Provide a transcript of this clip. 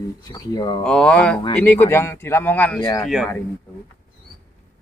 Sugio. Lamongan Oh, ini ikut kemarin. Yang di Lamongan. Sugio. Iya, Kemarin itu.